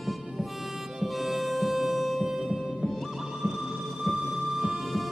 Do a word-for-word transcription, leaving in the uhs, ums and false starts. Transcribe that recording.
(no speech)